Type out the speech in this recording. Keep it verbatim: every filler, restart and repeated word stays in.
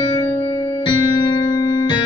(no speech)